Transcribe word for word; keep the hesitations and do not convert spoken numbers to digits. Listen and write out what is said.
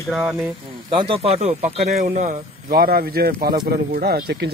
విగ్రహాన్ని, దాంతో పాటు పక్కనే ఉన్న ద్వారా విజయ పాలకులను కూడా చెక్కించ.